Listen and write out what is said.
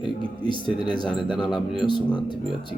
İstediğin eczaneden alabiliyorsun antibiyotik.